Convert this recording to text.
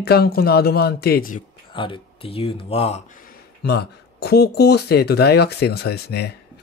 間このアドバンテージあるっていうのは、まあ、高校生と大学生の差ですね。